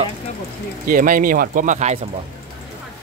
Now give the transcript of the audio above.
เจ๊ไม่มีฮอดกบมาขายสมบ่